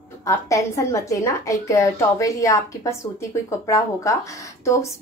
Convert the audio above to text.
आप टेंशन मत लेना, एक टॉवेल या आपके पास सूती कोई कपड़ा होगा तो।